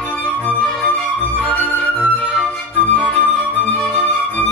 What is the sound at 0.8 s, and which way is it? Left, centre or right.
Flute, left.